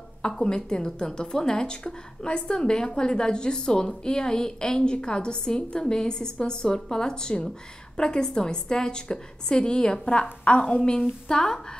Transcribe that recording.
Acometendo tanto a fonética, mas também a qualidade de sono. E aí é indicado sim também esse expansor palatino. Para a questão estética, seria para aumentar